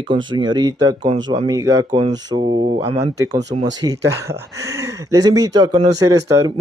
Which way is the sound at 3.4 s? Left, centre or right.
Right.